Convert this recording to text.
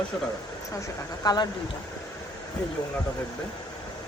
600 টাকা। 600 টাকা, কালার দুইটা। এই যে ওড়নাটা থাকবে।